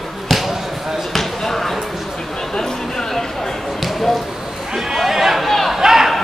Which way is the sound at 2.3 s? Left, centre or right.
Left.